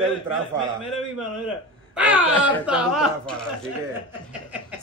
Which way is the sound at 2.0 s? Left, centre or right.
Centre.